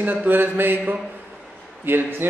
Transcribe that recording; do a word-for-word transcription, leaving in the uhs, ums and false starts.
Tú eres médico y el señor